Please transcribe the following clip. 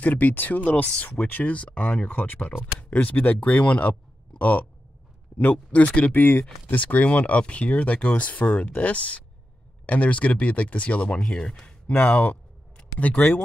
There's going to be two little switches on your clutch pedal. There's going to be that gray one up, oh, nope. There's going to be this gray one up here that goes for this, and there's going to be like this yellow one here. Now, the gray one